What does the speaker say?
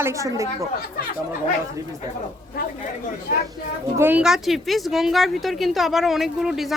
Collection দেখব। আমরা Ganga three piece দেখাবো। গঙ্গা থ্রি পিস, গঙ্গার ভিতর কিন্তু আবারও অনেকগুলো ডিজাইন।